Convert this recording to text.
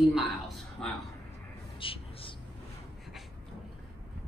Miles. Wow. Jeez.